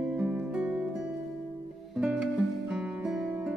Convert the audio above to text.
(no speech)